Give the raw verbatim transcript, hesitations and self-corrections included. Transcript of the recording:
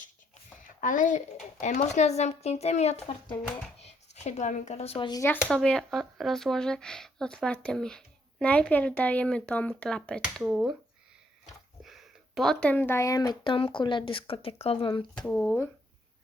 Ale e, można z zamkniętymi i otwartymi skrzydłami go rozłożyć. Ja sobie o- rozłożę otwartymi. Najpierw dajemy tą klapę tu. Potem dajemy tą kulę dyskotekową tu.